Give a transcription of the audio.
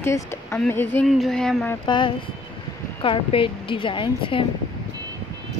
Just amazing जो है हमारे पास कारपेट डिज़ाइंस हैं।